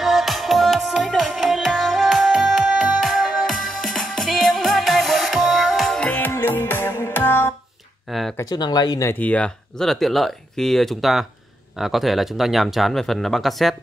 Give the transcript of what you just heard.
Cái chức năng line in này thì rất là tiện lợi khi chúng ta có thể là chúng ta nhàm chán về phần băng cassette.